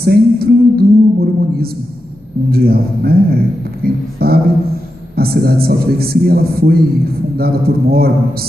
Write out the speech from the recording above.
Centro do mormonismo mundial, né? Pra quem não sabe, a cidade de Salt Lake City ela foi fundada por mormons.